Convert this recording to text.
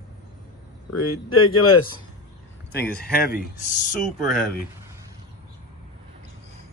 Ridiculous. Thing is heavy, super heavy.